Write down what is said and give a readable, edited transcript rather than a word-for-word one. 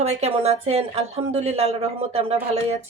সবাই কেমন আছেন? আলহামদুলিল্লাহ, আল্লাহর রহমতে আমরা ভালোই আছি।